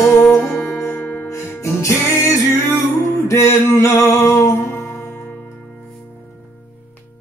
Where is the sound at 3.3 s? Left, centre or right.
Left.